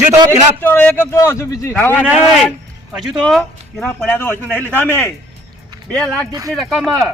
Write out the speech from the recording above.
હજુ તો પેલા એક ચોરો, એક એક ચોરો હજુ બીજી. નહીં, હજુ તો પેલા પડ્યા તો હજુ નહીં લીધા મેં. 2 લાખ જેટલી રકમ.